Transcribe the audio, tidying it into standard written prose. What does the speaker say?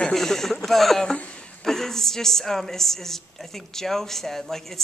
But it's just, as I think Joe said, like, it's.